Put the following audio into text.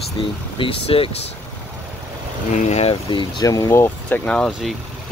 The V6, and then you have the Jim Wolf technology.